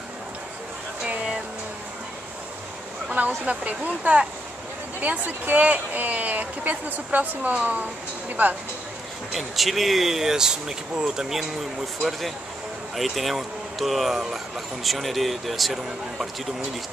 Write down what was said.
Una última pregunta. ¿Qué piensa de su próximo rival? En Chile es un equipo también muy, muy fuerte. Ahí tenemos todas las condiciones de hacer un partido muy